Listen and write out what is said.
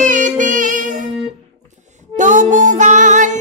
তবু গান।